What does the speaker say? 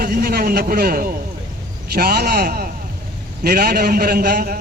ప్రతినిధిగా ఉన్నప్పుడు చాలా నిరాడంబరంగా.